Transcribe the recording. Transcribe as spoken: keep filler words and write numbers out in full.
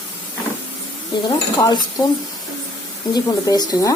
இதில் கால் ஸ்பூன் இஞ்சி பூண்டு பேஸ்ட்டுங்க.